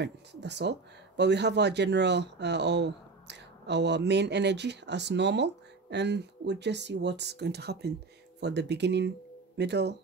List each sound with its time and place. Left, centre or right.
0.0 s speech: right